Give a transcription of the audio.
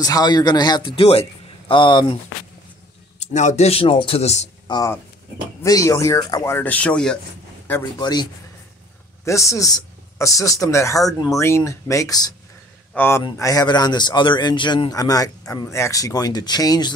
Is how you're going to have to do it. Now, additional to this video here, I wanted to show you, everybody. This is a system that Hardin Marine makes. I have it on this other engine. I'm actually going to change